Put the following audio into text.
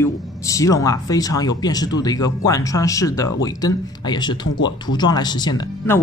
奇龙啊非常有辨识度的一个贯穿式的尾灯啊，也是通过涂装来实现的。那。